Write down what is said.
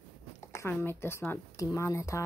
Trying to make this not demonetized.